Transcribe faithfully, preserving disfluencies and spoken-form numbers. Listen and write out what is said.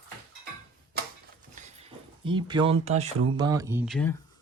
I piąta śruba idzie.